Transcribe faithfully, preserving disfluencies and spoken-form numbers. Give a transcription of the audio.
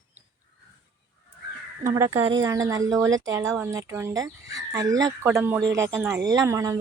നമ്മുടെ കറി കണ്ട് നല്ലപോലെ തിള വന്നിട്ടുണ്ട്. നല്ല കുടംപുളിയുടെയൊക്കെ നല്ല മണം.